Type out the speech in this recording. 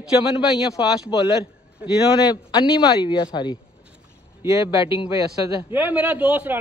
चमन भाई हैं fast bowler, जिन्होंने अन्नी मारी हुई है सारी। ये बैटिंग पे असद है। ये मेरा दोस्त।